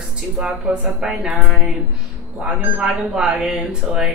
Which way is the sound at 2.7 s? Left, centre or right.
Centre.